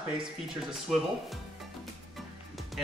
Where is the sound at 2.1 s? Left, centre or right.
Centre.